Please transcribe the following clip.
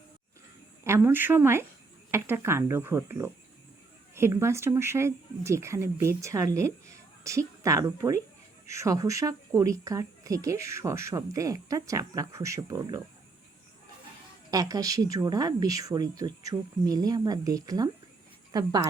এমন সময় একটা কাণ্ড ঘটল। হেডমাস্টারমশাই যেখানে বেত ঝাড়লেন ঠিক তার উপরই সহসা কড়িকাঠ থেকে সশব্দে একটা চাপড়া খসে পড়ল। 81 জোড়া বিস্ফোরিত চোখ মেলে আমরা দেখলাম তা।